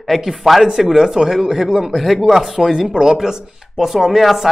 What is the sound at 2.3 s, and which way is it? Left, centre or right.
A man's voice, centre.